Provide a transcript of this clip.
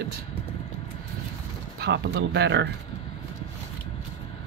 Pop a little better.